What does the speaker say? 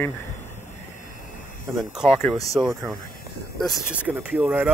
And then caulk it with silicone. This is just gonna peel right